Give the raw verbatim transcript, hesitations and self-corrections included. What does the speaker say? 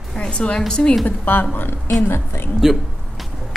All right, so I'm assuming you put the bottom one in that thing. Yep.